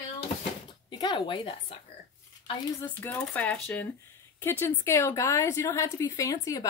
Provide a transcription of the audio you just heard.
You gotta weigh that sucker. I use this good old-fashioned kitchen scale, guys. You don't have to be fancy about